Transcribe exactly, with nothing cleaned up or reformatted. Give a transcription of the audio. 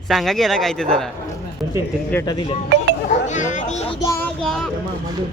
सांगा गेला काय ते जरा. तीन तीन प्लेटा दिल्या.